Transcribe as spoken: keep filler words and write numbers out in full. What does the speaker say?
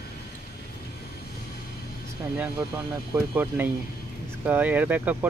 इसका engine control में कोई कोड नहीं है। इसका एयरबैग का कोड।